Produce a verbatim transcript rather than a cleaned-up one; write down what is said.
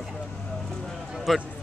But.